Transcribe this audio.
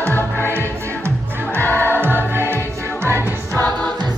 Celebrate you, to elevate you when you struggle to.